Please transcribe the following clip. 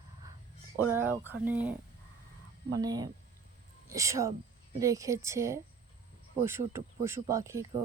ওরা ওখানে মানে সব রেখেছে, পশু পশু পাখিকে।